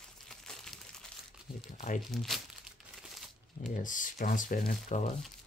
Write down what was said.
I think yes, transparent cover.